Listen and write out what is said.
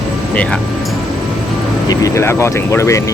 นี่ฮะ EP ที่แล้วก็ถึงบริเวณนี้